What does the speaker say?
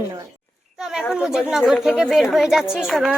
তো আমরা এখন মুজিবনগর থেকে বের হয়ে যাচ্ছি। সবাই।